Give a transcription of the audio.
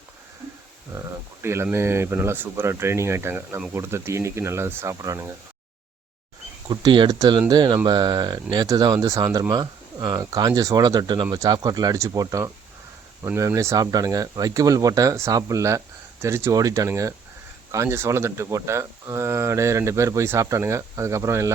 குட்டி எல்லாமே இப்போ நல்லா சூப்பராக ட்ரைனிங் ஆகிட்டாங்க. நம்ம கொடுத்த தீனிக்கு நல்லா சாப்பிட்றானுங்க. குட்டி எடுத்ததுலேருந்து நம்ம நேற்று தான் வந்து சாயந்தரமாக காஞ்ச சோளத்தட்டு நம்ம சாப்கட்டில் அடித்து போட்டோம். உண்மையாலுமே சாப்பிட்டானுங்க. வைக்கோல் போட்டேன், சாப்பிடல, தெரிச்சு ஓடிட்டானுங்க. காஞ்ச சோளத்தட்டு போட்டேன், அப்படியே 2 பேர் போய் சாப்பிட்டானுங்க. அதுக்கப்புறம் எல்லாம்.